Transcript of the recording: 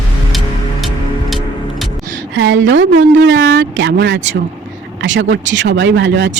Hello বন্ধুরা, কেমন আছো? আশা করছি সবাই ভালো আছো।